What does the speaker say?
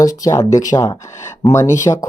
ट्रस्टच्या अध्यक्षा मनीषा.